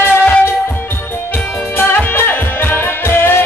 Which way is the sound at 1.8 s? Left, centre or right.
Left.